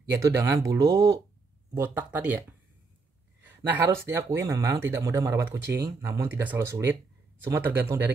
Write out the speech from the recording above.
Yaitu dengan bulu botak tadi ya. Nah, harus diakui memang tidak mudah merawat kucing, namun tidak selalu sulit. Semua tergantung dari